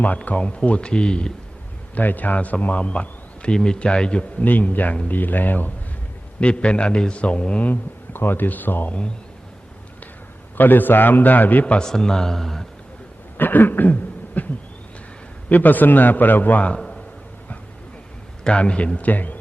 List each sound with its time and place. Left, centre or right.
0.3 s a man's voice: left
2.0 s a man's voice: left; by 4.4 s centre
4.4 s a man's voice: left
6.4 s a man's voice: left
7.7 s a man's voice: left
10.6 s a man's voice: left
11.8 s speech: centre
13.3 s a sound: left
15.4 s a man's voice: left
16.7 s a sound: centre
18.4 s a man's voice: left